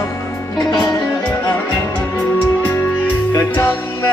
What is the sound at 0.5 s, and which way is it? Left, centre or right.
Music, left.